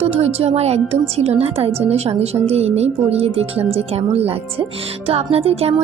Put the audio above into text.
তো ধৈর্য আমার একদম ছিল না, তাই জন্য সঙ্গে সঙ্গে এনেই পরিয়ে দেখলাম যে কেমন লাগছে। তো আপনাদের কেমন